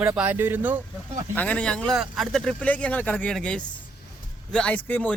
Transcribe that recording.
ഇവിടെ പാൻറ് വരുന്നു. അങ്ങനെ ഞങ്ങൾ അടുത്ത ട്രിപ്പിലേക്ക് ഞങ്ങൾ കിടക്കുകയാണ് ഗൈസ്. ഇത് ഐസ്ക്രീം.